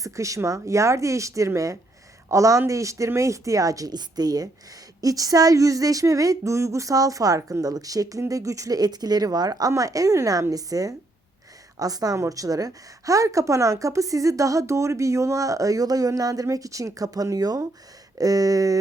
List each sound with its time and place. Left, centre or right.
0.0 s a woman's voice: right
8.3 s a woman's voice: right
12.1 s a woman's voice: right